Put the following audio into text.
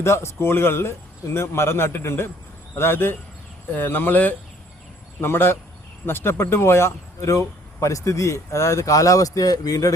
വിവിധ സ്കൂളുകളിൽ ഇന്ന് മരം നട്ടിട്ടുണ്ട്. അതായത് നമ്മൾ നമ്മുടെ നഷ്ടപ്പെട്ടു പോയ ഒരു പരിസ്ഥിതിയെ, അതായത് കാലാവസ്ഥയെ.